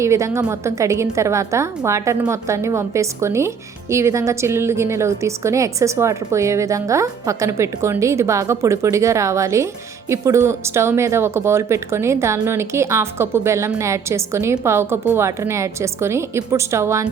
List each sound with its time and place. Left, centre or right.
0.0 s a woman's voice: centre